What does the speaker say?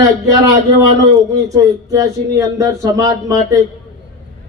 11 આગેવાનો 1981ની અંદર સમાજ માટે.